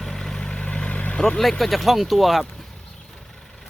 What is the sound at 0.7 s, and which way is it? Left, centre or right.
Vehicle, left.